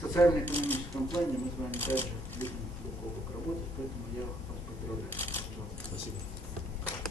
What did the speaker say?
В социально-экономическом плане мы с вами также будем бок о бок работать, поэтому я вас поздравляю. Пожалуйста. Спасибо.